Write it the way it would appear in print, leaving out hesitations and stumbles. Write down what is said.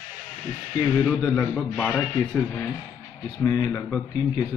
इसके विरुद्ध लगभग 12 केसेस हैं, जिसमें लगभग 3 केसेस।